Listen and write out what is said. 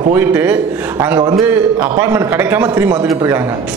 போயிட்டு அங்கே வந்து அப்பாயின்மெண்ட் கிடைக்காம திரும்பி வந்துக்கிட்டு இருக்காங்க.